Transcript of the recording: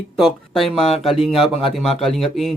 TikTok time mga kalingap, ang ating mga kalingap.